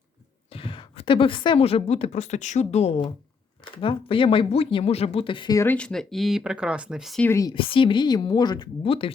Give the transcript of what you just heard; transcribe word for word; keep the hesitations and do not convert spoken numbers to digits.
В тебе все може бути просто чудово. Да? Твоє майбутнє може бути феєричне і прекрасне. Всі мрії, всі мрії можуть бути.